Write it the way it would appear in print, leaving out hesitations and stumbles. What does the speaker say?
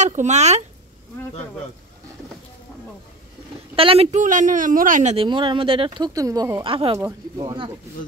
কুমার, তাহলে আমি টুল আইনা মোড়া আইনা দিই, মোড়ার মধ্যে এটা থুক, তুমি বহো, আহ বহ।